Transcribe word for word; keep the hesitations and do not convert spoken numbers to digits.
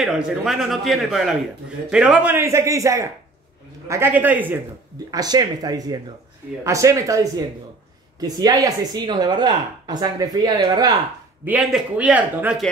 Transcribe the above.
El ser humano no tiene el poder de la vida. Pero vamos a analizar qué dice acá. Acá qué está diciendo. Hashem está diciendo. Hashem está diciendo que si hay asesinos de verdad, a sangre fría de verdad, bien descubierto, no es que